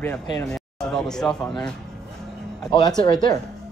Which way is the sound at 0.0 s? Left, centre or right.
Centre.